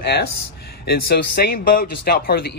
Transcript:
US. And so same boat, just not part of the